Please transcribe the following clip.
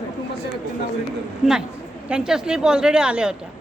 नाही, त्यांच्या slip already आल्या होत्या.